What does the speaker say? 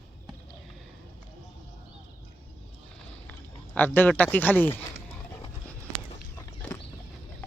अरे दगड टाकी खाली.